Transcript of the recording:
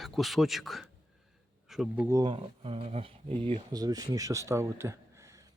Кусочок, щоб було її зручніше ставити.